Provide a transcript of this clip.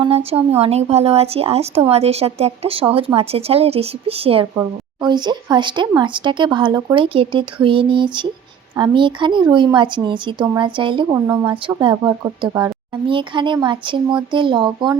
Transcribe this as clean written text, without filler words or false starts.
কেমন আছো? আমি অনেক ভালো আছি। আজ তোমাদের সাথে একটা সহজ মাছের ঝালের রেসিপি শেয়ার করব। ওই যে ফার্স্টে মাছটাকে ভালো করে কেটে ধুয়ে নিয়েছি। আমি এখানে রুই মাছ নিয়েছি, তোমরা চাইলে অন্য মাছও ব্যবহার করতে পারো। আমি এখানে মাছের মধ্যে লবণ।